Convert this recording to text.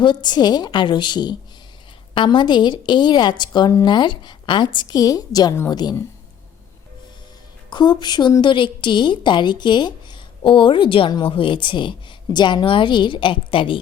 হচ্ছে আরশি। আমাদের এই রাজকন্যার আজকে জন্মদিন। খুব সুন্দর একটি তারিখে ওর জন্ম হয়েছে, জানুয়ারির 1 তারিখ।